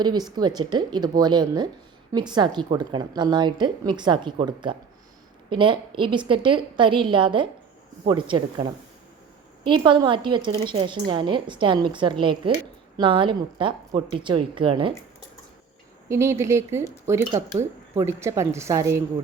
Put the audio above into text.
ഒരു വിസ്ക് വെച്ചിട്ട് ഇതുപോലെ ഒന്ന് മിക്സാക്കി കൊടുക്കണം. നന്നായിട്ട് മിക്സാക്കി കൊടുക്കുക. പിന്നെ ഈ ബിസ്ക്കറ്റ് തരിയില്ലാതെ പൊടിച്ചെടുക്കണം. ഇനിയിപ്പോൾ അത് മാറ്റി വെച്ചതിന് ശേഷം ഞാൻ സ്റ്റാൻഡ് മിക്സറിലേക്ക് 4 മുട്ട പൊട്ടിച്ചൊഴിക്കുകയാണ്. ഇനി ഇതിലേക്ക് 1 കപ്പ് പൊടിച്ച പഞ്ചസാരയും കൂടി.